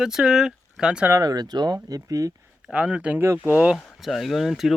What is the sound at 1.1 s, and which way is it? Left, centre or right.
Speech, right.